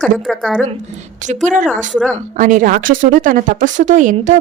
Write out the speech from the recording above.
కథ ప్రకారం త్రిపురాసుర అనే రాక్షసుడు తన తపస్సుతో ఎంతో